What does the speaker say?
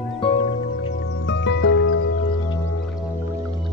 (no speech)